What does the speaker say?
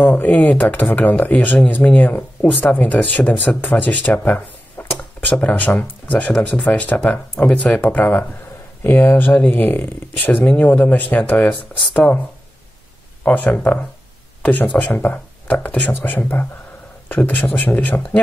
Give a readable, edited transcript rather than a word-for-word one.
No i tak to wygląda. Jeżeli nie zmieniłem ustawień, to jest 720p. Przepraszam za 720p. Obiecuję poprawę. Jeżeli się zmieniło domyślnie, to jest 108p. 1008p. Tak, 1008p. Czyli 1080. Nie.